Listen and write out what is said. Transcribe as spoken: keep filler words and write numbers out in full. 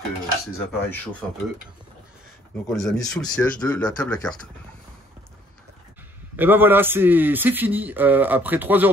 Que ces appareils chauffent un peu. Donc on les a mis sous le siège de la table à cartes. Et ben voilà, c'est fini. Euh, après trois heures.